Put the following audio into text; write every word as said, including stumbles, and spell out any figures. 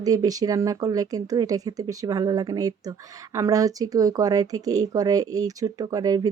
দিয়ে বেশি রান্না করলে কিন্তু এটা খেতে বেশি ভালো লাগে না। এই তো আমরা হচ্ছে কি ওই কড়াই থেকে এই কড়াই, এই ছোট্ট কড়াইয়ের।